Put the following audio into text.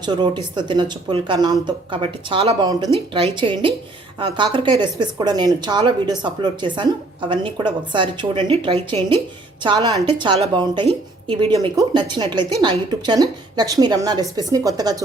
రోటీస్తో తినొచ్చు, పుల్కా నాన్తో. కాబట్టి చాలా బాగుంటుంది, ట్రై చేయండి. కాకరకాయ రెసిపీస్ కూడా నేను చాలా వీడియోస్ అప్లోడ్ చేశాను, అవన్నీ కూడా ఒకసారి చూడండి, ట్రై చేయండి. చాలా అంటే చాలా బాగుంటాయి. ఈ వీడియో మీకు నచ్చినట్లయితే నా యూట్యూబ్ ఛానల్ లక్ష్మీ రమణ రెసిపీస్ని కొత్తగా